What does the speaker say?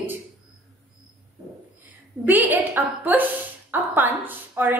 Be it a push, a punch, or an